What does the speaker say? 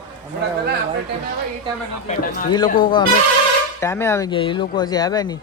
એ લોકો અમે ટાઈમે આવી ગયા, એ લોકો હજી આવ્યા નહીં.